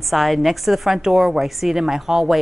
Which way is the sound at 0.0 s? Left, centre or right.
Centre.